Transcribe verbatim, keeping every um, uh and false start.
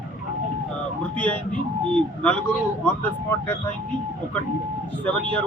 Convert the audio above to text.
ఆ, మృతి అయింది. ఈ నలుగురు on the spot death అయింది. ఒక సెవెన్ ఇయర్.